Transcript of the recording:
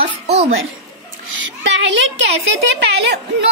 Over. पहले कैसे थे? पहले।